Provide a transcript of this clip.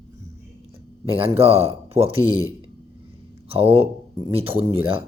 ไม่งั้นก็พวกที่ เขามีทุนอยู่แล้ว